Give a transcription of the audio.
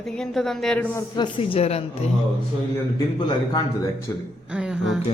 ಅದಕ್ಕೆ ಎಂಥದೊಂದು ಎರಡು ಮೂರು ಪ್ರೊಸೀಜರ್ ಅಂತೆ. ಹೌದು, ಸೊ ಇಲ್ಲಿ ಒಂದು ಡಿಂಪಲ್ ಆಗಿ ಕಾಣ್ತದೆ ಆಕ್ಚುಲಿ. ಓಕೆ.